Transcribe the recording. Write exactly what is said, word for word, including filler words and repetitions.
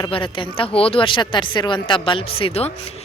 ಬರುತ್ತೆ ಅಂತ. ಹೋದ ವರ್ಷ ತರಿಸಿರುವಂಥ ಬಲ್ಬ್ಸ್ ಇದು.